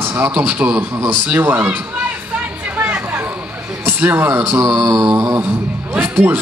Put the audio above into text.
О том, что сливают в пользу.